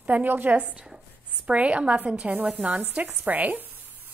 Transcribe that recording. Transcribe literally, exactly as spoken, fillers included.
Then you'll just spray a muffin tin with nonstick spray.